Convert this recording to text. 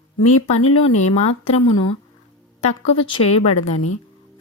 మీ పనిలో నేమాత్రమును తక్కువ చేయబడదని.